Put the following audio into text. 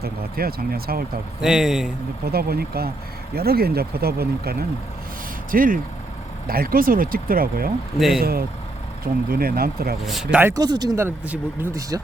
것 같아요. 작년 4월 달부터. 네. 근데 보다 보니까 여러 개 이제 보다 보니까는 제일 날 것으로 찍더라고요. 그래서 좀 눈에 남더라고요. 그래서 날 것으로 찍는다는 뜻이 무슨 뜻이죠?